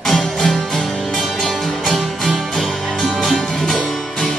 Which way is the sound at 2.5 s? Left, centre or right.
Centre.